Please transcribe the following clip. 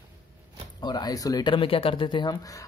और आइसोलेटर में क्या करते थे हम?